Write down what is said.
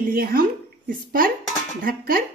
लिए हम इस पर ढककर।